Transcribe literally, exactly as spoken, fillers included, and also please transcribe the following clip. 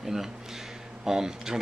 You know. Um,